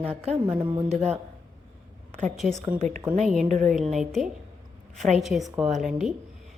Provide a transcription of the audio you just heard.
మనం ముందుగా కట్ చేసుకుని పెట్టుకున్న ఎండు రొయ్యలను అయితే ఫ్రై చేసుకోవాలండి.